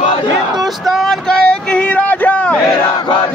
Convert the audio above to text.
हिंदुस्तान का एक ही राजा।